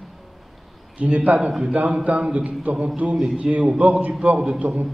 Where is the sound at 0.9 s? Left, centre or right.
Right.